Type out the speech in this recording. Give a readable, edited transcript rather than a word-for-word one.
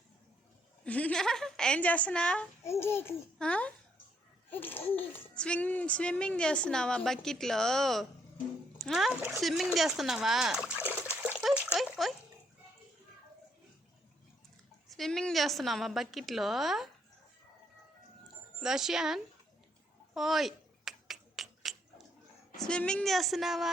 ఏం చేస్తున్నా? స్విమ్మింగ్ చేస్తున్నావా బకెట్లో? స్విమ్మింగ్ చేస్తున్నావా? ఓయ్ ఓయ్ ఓయ్, స్విమ్మింగ్ చేస్తున్నావా బకెట్లో? దర్శన్, ఓయ్, స్విమ్మింగ్ చేస్తున్నావా?